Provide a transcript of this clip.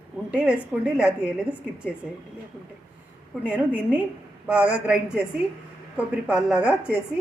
ఉంటే వేసుకోండి, లేకపోతే లేదు స్కిప్ చేసేయండి లేకుంటే. ఇప్పుడు నేను దీన్ని బాగా గ్రైండ్ చేసి కొబ్బరి పాలలాగా చేసి.